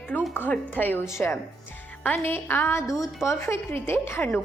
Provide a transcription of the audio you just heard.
એટલું ઘટ થયું છે અને આ દૂધ પરફેક્ટ રીતે ઠંડુ.